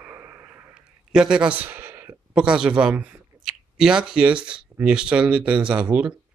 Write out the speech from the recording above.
Ja teraz pokażę Wam, jak jest nieszczelny ten zawór.